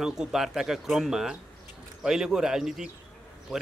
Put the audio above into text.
को वार्ताका क्रममा अहिलेको राजनीतिक।